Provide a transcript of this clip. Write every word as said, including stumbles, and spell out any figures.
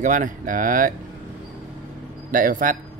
Các bác này, đấy. Đậy vào phát.